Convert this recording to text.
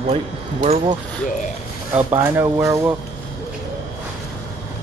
White werewolf? Yeah. Albino werewolf? Yeah.